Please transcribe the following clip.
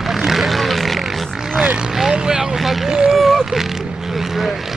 He came on this turn slick all the way. I was like, woo! It was great.